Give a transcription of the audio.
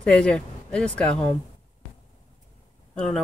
AJ, I just got home. I don't know.